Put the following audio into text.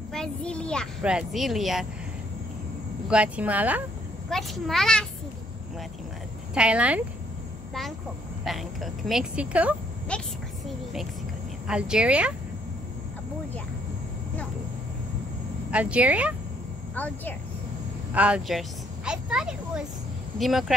Brasilia. Brasilia. Guatemala? Guatemala City. Guatemala. Thailand? Bangkok. Bangkok. Mexico? Mexico City. Mexico. Algeria? Abuja. No. Algeria? Algiers. Algiers. I thought it was.